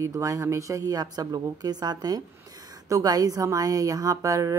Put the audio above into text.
दुआएं हमेशा ही आप सब लोगों के साथ हैं। तो गाइज़ हम आए हैं यहाँ पर।